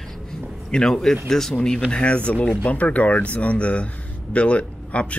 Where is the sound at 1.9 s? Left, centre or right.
Left.